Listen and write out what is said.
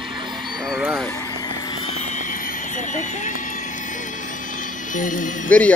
All right. Video.